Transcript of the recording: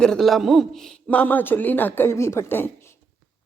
மாமா சொல்லி நான் கேள்விப்பட்டேன்.